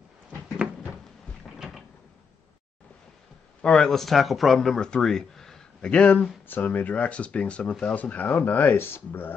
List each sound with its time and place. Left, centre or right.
1.6 s a sound: centre
3.6 s speech: centre
4.6 s speech: centre
5.8 s speech: left
6.4 s speech: left